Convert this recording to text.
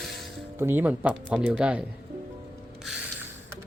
ตัวนี้มันปรับความเร็วได้